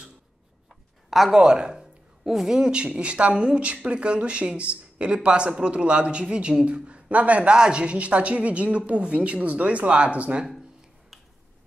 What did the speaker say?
Agora, o 20 está multiplicando o x, ele passa para o outro lado dividindo. Na verdade, a gente está dividindo por 20 dos dois lados, né?